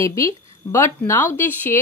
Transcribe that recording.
Big, but now they share.